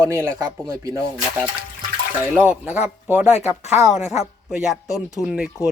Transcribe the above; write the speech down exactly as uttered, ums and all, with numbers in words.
นี่แหละครับพ่อแม่พี่น้องนะครับ ใส่รอบนะครับ พอได้กับข้าวนะครับ ประหยัดต้นทุนในครัว